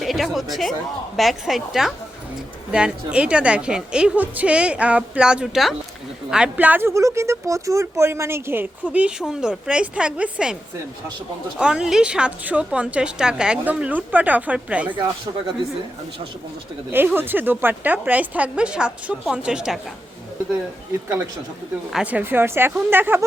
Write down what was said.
এটা হচ্ছে ব্যাক সাইডটা। দেন এটা দেখেন, এই হচ্ছে প্লাজোটা। আর প্লাজোগুলো কিন্তু প্রচুর পরিমাণে ঘের, খুবই সুন্দর। প্রাইস থাকবে সেম। সেম 750। অনলি 750 টাকা, একদম লুটপাট অফার প্রাইস। অনেকে 800 টাকা দিছে, আমি 750 টাকা দিলাম। এই হচ্ছে দোপাট্টা, প্রাইস থাকবে 750 টাকা। ঈদ কালেকশন সবথেকে। আচ্ছা ভিউয়ার্স, এখন দেখাবো।